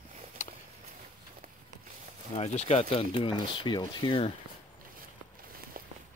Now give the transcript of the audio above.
I just got done doing this field here.